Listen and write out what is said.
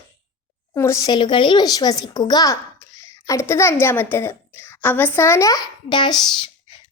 മുർസലുകളിൽ വിശ്വസിക്കുക. അടുത്തത് അഞ്ചാമത്തേത്, അവസാന ഡാഷ്.